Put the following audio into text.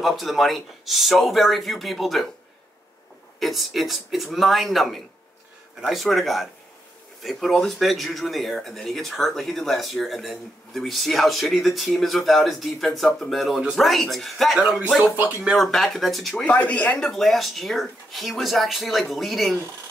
Up to the money. So very few people do. It's mind-numbing. And I swear to God, if they put all this bad juju in the air and then he gets hurt like he did last year, and then we see how shitty the team is without his defense up the middle and just things, then I'm gonna be so fucking mad we're back in that situation. By the end of last year, he was actually like leading